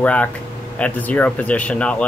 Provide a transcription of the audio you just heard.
Rack at the 0 position, not